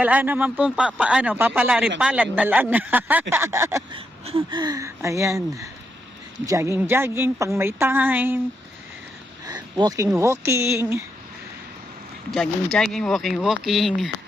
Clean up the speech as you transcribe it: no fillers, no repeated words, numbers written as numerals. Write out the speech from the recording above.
Wala naman pong papalarin, palad na lang. Ayan. Jogging, jogging, pag may time. Walking, walking. Jogging, jogging, walking, walking.